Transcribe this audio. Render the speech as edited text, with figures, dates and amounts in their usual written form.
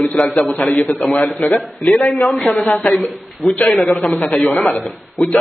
ይችላል እዛ ቦታ ላይ እየፈጸሙ ያሉት ነገር፣ ሌላኛውም ተመሳሳይ ውጫዊ ነገሩ ተመሳሳይ የሆነ ማለት ነው። ውጫዊ።